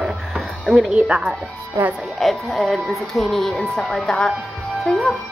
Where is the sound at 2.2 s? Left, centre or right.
Centre.